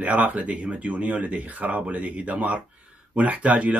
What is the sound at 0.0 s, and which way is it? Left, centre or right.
Speech, right.